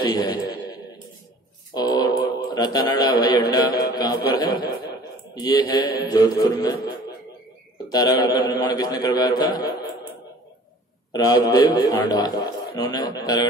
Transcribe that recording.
है। और रातानाडा हवाई अड्डा कहाँ पर है? ये है जोधपुर में। तारागढ़ का निर्माण किसने करवाया था? रावदेव हांडा, इन्होंने तारागढ़।